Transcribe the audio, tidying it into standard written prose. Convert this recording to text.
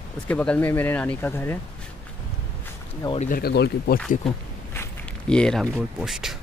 उसके बगल में मेरे नानी का घर है। और इधर का गोल की पोस्ट देखो, ये रहा गोल पोस्ट।